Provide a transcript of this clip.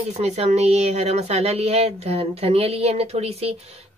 जिसमें से हमने ये हरा मसाला लिया है, धनिया ली है हमने थोड़ी सी।